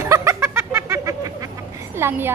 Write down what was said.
Lang.